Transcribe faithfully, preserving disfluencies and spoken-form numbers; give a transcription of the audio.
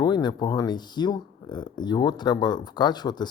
Герой непоганий хіл, е, його треба вкачувати.